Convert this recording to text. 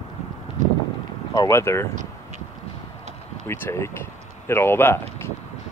Our weather, we take it all back.